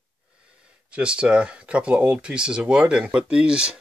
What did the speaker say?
Just a couple of old pieces of wood, and put these